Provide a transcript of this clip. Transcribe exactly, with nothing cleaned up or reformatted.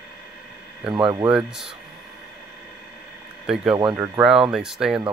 In my woods. They go underground, they stay in the